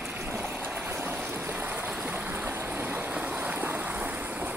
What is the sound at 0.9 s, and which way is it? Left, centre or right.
Boat, right.